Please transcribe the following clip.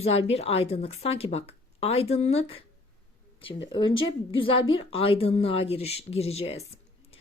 Güzel bir aydınlık. Sanki bak aydınlık. Şimdi önce güzel bir aydınlığa gireceğiz.